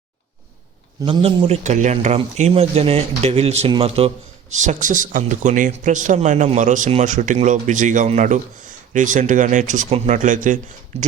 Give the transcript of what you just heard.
నందమూరి కళ్యాణ్ రామ్ ఈ మధ్యనే డెవిల్ సినిమాతో సక్సెస్ అందుకుని ప్రస్తుతం ఆయన మరో సినిమా షూటింగ్లో బిజీగా ఉన్నాడు. రీసెంట్గానే చూసుకుంటున్నట్లయితే.